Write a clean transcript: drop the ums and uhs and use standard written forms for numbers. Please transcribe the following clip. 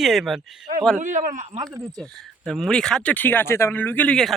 এবার বল। মুড়ি আবার মালতে দিচ্ছে। মুড়ি খাচ্ছ ঠিক আছে, তার মানে লুকিয়ে লুকিয়ে।